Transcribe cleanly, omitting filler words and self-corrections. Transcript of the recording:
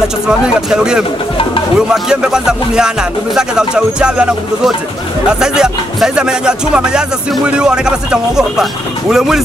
Nachosema mimi katika hiyo game, huyo Mwakyembe kwanza ngumi hana, ngumi zake za uchawi uchawi hana ngumi zozote. Na saizi amenyanyua chuma, amejaza si mwili huo, anaona kama sitamuogopa. Ule mwili.